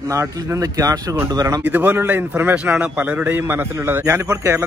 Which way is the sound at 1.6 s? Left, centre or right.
Right.